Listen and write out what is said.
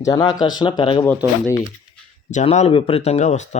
జనాకర్షణ పెరగబోతోంది. జనాలు విపరీతంగా వస్తారు.